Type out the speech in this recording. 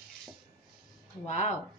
واو.